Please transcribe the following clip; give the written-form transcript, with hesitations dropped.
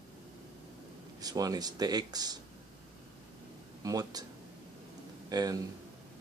This one is TX mode and